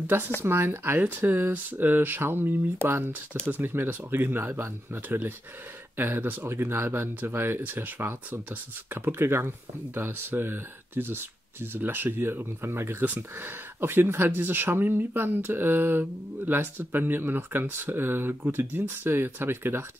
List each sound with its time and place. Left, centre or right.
0.0 s speech: right